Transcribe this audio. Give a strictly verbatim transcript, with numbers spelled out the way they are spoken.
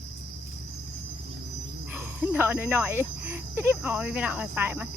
หน่อยหน่อยๆพี่ดิบหมอพี่น้องเอาสายมัน